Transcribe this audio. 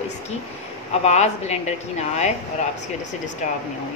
इसकी आवाज़ ब्लेंडर की ना आए और आप इसकी वजह से डिस्टर्ब नहीं हो।